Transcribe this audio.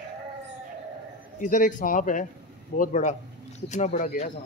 इधर एक सांप है बहुत बड़ा, इतना बड़ा गया सांप।